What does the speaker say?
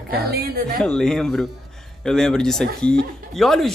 É lindo, né? Eu lembro. Eu lembro disso aqui. E olha o